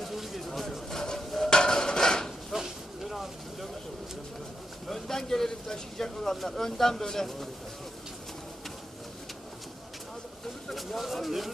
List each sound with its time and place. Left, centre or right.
0.0 s a sound: centre
0.9 s dishes: centre
2.5 s vehicle: centre
4.9 s speech: centre
10.7 s speech: centre